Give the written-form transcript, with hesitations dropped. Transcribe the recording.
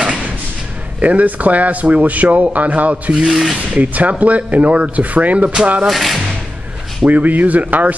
In this class, we will show on how to use a template in order to frame the product. We will be using R.